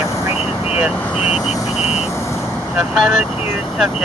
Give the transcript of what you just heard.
Information via CHP. The 502 subject.